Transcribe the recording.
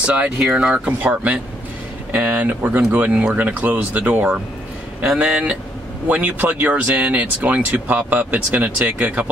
Side here in our compartment, and we're going to go ahead and we're going to close the door. And then when you plug yours in, it's going to pop up. It's going to take a couple